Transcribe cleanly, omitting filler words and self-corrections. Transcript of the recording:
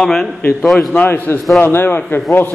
Пламен и той знае сестра Нева какво се